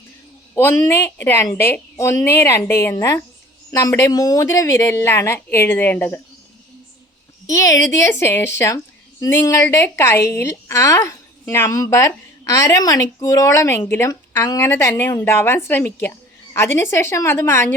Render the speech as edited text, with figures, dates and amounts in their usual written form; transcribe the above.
1212 എന്ന് നമ്മുടെ മോതിരവിരലിലാണ് എഴുതേണ്ടത്. ഈ എഴുതിയ ശേഷം നിങ്ങളുടെ കയ്യിൽ ആ നമ്പർ അരമണിക്കൂറോളമെങ്കിലും അങ്ങനെ തന്നെ ഉണ്ടാവാൻ ശ്രമിക്കുക. അതിനുശേഷം അത് മാഞ്ഞു.